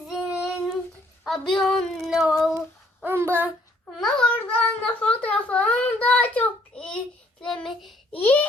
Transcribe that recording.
Abone olun. Bana oradan da fotoğraflarını daha çok izlemeyi.